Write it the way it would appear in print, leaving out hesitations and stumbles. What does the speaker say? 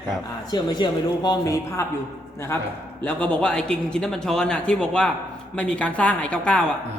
ครับ เชื่อไม่เชื่อไม่รู้เพราะมีภาพอยู่นะครับ แล้วก็บอกว่าไอ้กิ่งชินบัญชรน่ะที่บอกว่าไม่มีการสร้างไอ้99อ่ะ